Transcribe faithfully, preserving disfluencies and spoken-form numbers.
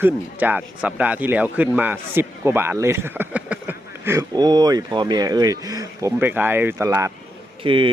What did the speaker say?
ขึ้นจากสัปดาห์ที่แล้วขึ้นมา สิบ กว่าบาทเลยนะ โอ้ยพ่อแม่เอ้ย ผมไปขายตลาดคือ